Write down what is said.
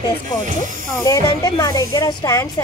పెట్టేసుకోవచ్చు. లేదంటే మా దగ్గర స్టాండ్స్.